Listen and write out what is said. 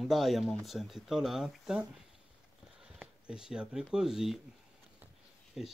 Diamonds è intitolata e si apre così e.